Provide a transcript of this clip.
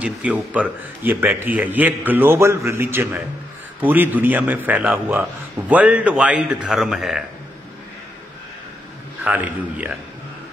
जिनके ऊपर ये बैठी है। ये ग्लोबल रिलीजन है, पूरी दुनिया में फैला हुआ वर्ल्ड वाइड धर्म है। हालेलुया।